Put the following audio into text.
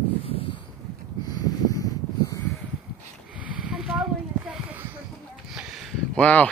I'm following the steps of the person. Wow.